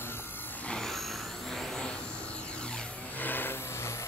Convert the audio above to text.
(no speech)